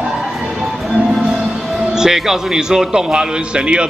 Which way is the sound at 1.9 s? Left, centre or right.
Centre.